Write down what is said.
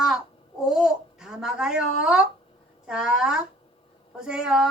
5 다 막아요. 자, 보세요.